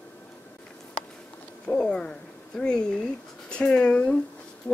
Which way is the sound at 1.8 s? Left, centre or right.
Centre.